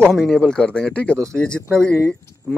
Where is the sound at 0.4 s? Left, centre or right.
Centre.